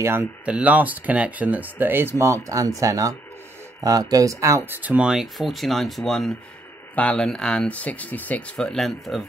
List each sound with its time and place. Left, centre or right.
0.5 s speech: centre; by 4.6 s right
4.6 s speech: right
5.0 s speech: centre
8.5 s speech: centre